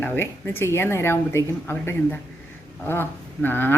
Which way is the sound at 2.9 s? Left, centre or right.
Left.